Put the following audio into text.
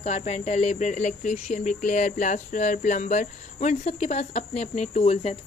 Carpenter, labourer, electrician, bricklayer, plasterer, plumber, उन सब के पास अपने अपने टूल्स हैं। तो।